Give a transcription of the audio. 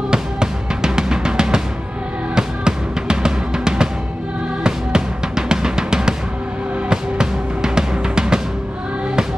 (no speech)